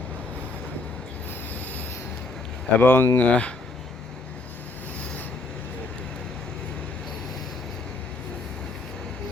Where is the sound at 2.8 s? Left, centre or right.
Left.